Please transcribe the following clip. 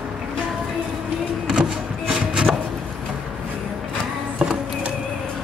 Nothing in your day will pass away.